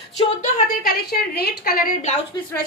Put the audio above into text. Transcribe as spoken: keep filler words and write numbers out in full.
চোদ্দ হাতের collection, red কালারের ব্লাউজ পিস রয়েছে।